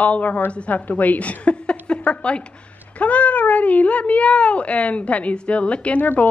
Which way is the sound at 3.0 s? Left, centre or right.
Left.